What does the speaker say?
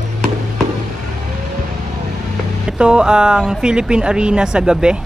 Ito ang Philippine Arena sa gabi.